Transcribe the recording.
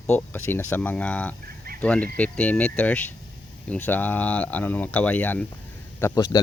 Po kasi nasa mga 250 meters yung sa ano ng kawayan. Tapos.